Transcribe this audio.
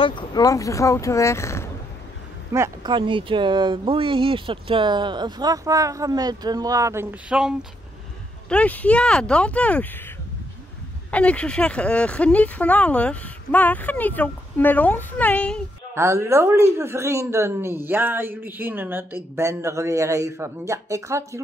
Langs de grote weg. Maar ja, kan niet boeien. Hier staat een vrachtwagen met een lading zand. Dus ja, dat dus. En ik zou zeggen, geniet van alles, maar geniet ook met ons mee. Hallo lieve vrienden, ja, jullie zien het, ik ben er weer even. Ja, ik had jullie